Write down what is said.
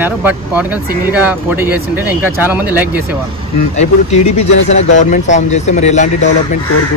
But Pawan Kalyan single గా పోటీ చేసింటే ఇంకా చాలా మంది లైక్ చేసేవారు. ఇప్పుడు TDP Janasena government form చేస్తే మరి ఎలాంటి డెవలప్మెంట్?